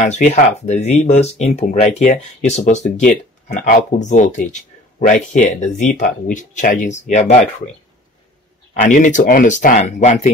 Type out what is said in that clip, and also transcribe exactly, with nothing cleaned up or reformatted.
As we have the V bus input right here, you're supposed to get an output voltage right here, the V part, which charges your battery. And you need to understand one thing.